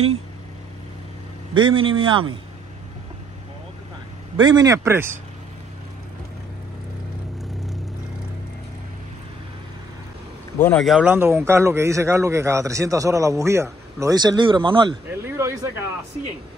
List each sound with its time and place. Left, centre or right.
1.5 s a man's voice: centre
4.4 s a man's voice: centre
10.6 s a man's voice: centre